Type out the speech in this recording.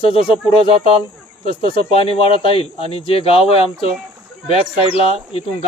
जसं जसं पुढं जाताल तसं तसं पाणी वाढत येईल आणि जे गाव आहे आमचं बॅक साईडला इथून.